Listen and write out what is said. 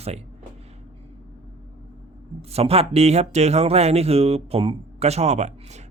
เศส สัมผัสดีครับ เจอครั้งแรกนี่คือผมก็ชอบอะ